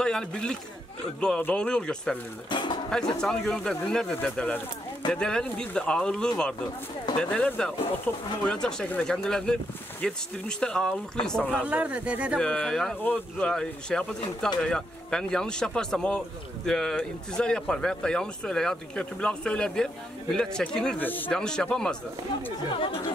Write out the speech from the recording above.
Yani birlik doğru yol gösterilirdi. Herkes canı gönülden dinlerdi dedeleri. Dedelerin bir de ağırlığı vardı. Dedeler de o topluma uyacak şekilde kendilerini yetiştirmişler, ağırlıklı insanlardı. Korkarlar da dede de korkarlar. Yani o şey yapacak, ben yanlış yaparsam o intizar yapar veyahut da yanlış söyler ya da kötü bir laf söyler diye millet çekinirdi. Yanlış yapamazdı.